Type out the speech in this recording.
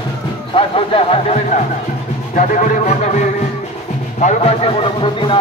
সাজসজ্জায় হাত দেবেন না, যাতে করে মণ্ডপের কারুকার্যে কোনো ক্ষতি না।